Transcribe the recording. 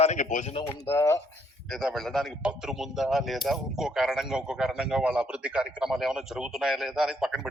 భోజనం ఉందా లేదా, వెళ్ళడానికి బాత్రూమ్ ఉందా లేదా, ఇంకో కారణంగా వాళ్ళ అభివృద్ధి కార్యక్రమాలు ఏమైనా జరుగుతున్నాయా లేదా అనేది పక్కన.